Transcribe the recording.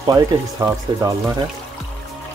पाए के हिसाब से डालना है।